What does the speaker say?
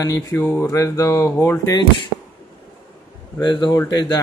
And if you raise the voltage, the